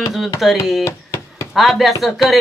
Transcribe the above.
समजून तरी अभ्यास करे.